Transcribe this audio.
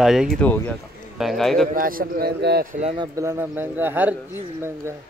आ जाएगी तो हो गया काम। महंगाई तो राशन महंगा है, फलाना फलाना महंगा, हर चीज़ महंगा है।